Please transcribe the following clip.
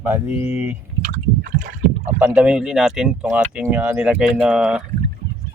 Bali, pandawin ulit natin itong ating nilagay na.